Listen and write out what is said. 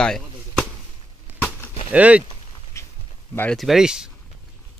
এই বাইরে তুই পারিস?